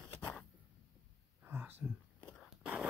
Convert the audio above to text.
Awesome.